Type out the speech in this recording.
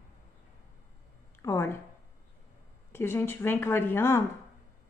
Olha, que a gente vem clareando.